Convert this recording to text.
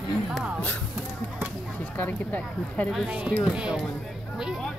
She's got to get that competitive spirit going.